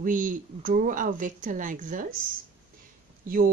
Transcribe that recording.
We draw our vector like this. Your